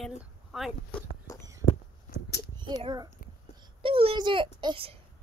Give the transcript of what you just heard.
And I'm here. The lizard is.